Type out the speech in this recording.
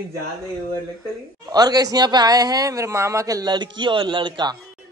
ज्यादा ही ओवर लगता नहीं। और गाइस यहाँ पे आए हैं मेरे मामा के लड़की और लड़का।